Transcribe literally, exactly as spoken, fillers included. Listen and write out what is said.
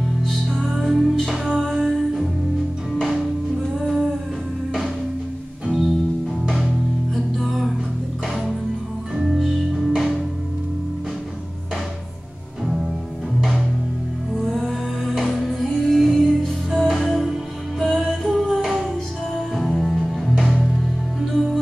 Sunshine burns a dark but common horse. When he fell by the wayside, no.